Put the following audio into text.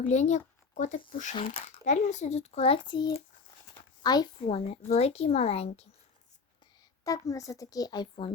Обновлення котик Пушин. Далі у нас йдуть колекції айфони, великі і маленькі. Так, у нас такий айфон.